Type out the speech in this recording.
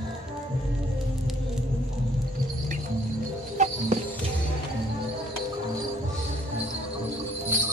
(no speech)